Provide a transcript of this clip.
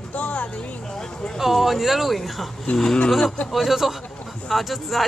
多啊的运。哦，你在录影啊？我就说，啊，就只。